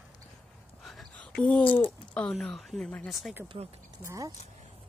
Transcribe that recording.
Oh no, never mind. That's like a broken glass.